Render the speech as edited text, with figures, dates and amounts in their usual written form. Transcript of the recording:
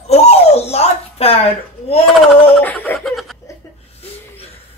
Oh, launch pad! Whoa!